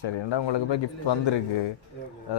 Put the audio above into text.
சரி, ஏன்னா உங்களுக்கு இப்போ கிஃப்ட் வந்திருக்கு.